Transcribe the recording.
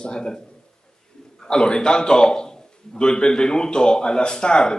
Allora, intanto do il benvenuto alla star.